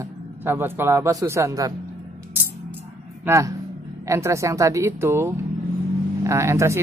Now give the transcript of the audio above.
Sahabat, kalau Abah susah ntar. Nah, entres yang tadi itu, entres.